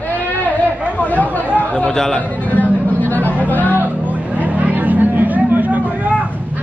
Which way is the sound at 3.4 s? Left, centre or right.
Left.